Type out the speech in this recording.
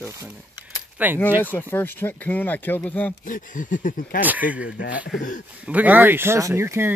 You know that's the first coon I killed with them? Kind of figured that. Look at where you shot it. Carson, you're carrying.